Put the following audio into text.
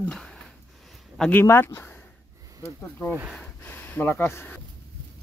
Agimat. Bertod ko malakas.